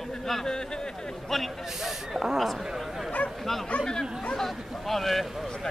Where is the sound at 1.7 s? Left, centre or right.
Centre.